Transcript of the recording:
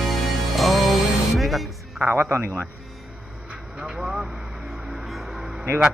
Oh, it Iki kados kawat to niku, Mas? Napa? Niku.